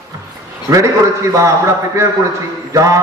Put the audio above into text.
Ready করেছি বা আমরা প্রিপেয়ার করেছি, যা।